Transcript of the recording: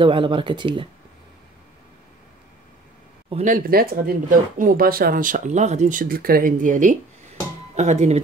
على بركة الله. وهنا البنات غادي نبداو مباشرة ان شاء الله. غادي نشد الكرعين ديالي، غادي نبدا.